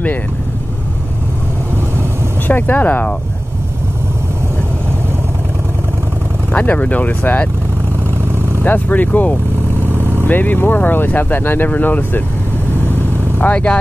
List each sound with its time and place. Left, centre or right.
2.4 s speech: left
6.5 s speech: left
8.6 s speech: left
9.8 s vehicle: right
10.2 s speech: left
13.4 s speech: left